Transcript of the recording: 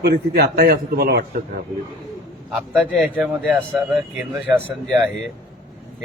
परिस्थिती आताही असं तुम्हाला वाटतं का? म्हणजे आत्ताच्या ह्याच्यामध्ये असणारं केंद्र शासन जे आहे.